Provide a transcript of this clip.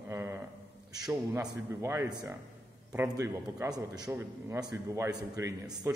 Що у нас відбувається, правдиво показувати, що у нас відбувається в Україні.